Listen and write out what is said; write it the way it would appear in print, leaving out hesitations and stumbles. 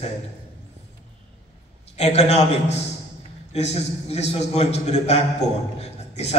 Said. Economics. This was going to be the backbone. It's